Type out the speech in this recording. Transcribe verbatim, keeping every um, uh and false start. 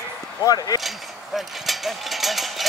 Bora. Vem, vem, vem.